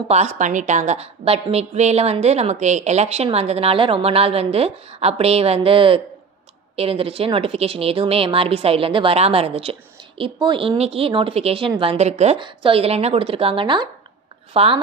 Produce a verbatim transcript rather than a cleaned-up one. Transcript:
Pass பண்ணிட்டாங்க. But மிட்வேல வந்து நமக்கு எலெக்ஷன் வந்ததுனால ரொம்ப நாள் வந்து அப்படியே வந்து இருந்துருச்சு. நோட்டிஃபிகேஷன் எதுவுமே எம்ஆர்பி சைட்லேருந்து வராமல் இருந்துச்சு. இப்போது இன்றைக்கி நோட்டிஃபிகேஷன் வந்திருக்கு. ஸோ இதில் என்ன கொடுத்துருக்காங்கன்னா, ஃபார்ம.